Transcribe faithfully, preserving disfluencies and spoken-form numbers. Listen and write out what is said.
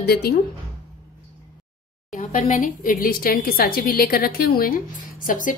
देती हूँ। यहाँ पर मैंने इडली स्टैंड के सांचे भी लेकर रखे हुए हैं। सबसे।